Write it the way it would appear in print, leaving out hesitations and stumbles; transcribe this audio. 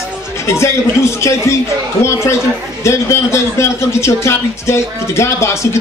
Executive producer KP, Kawan Prather, David Banner, come get your copy today. Get the God Box.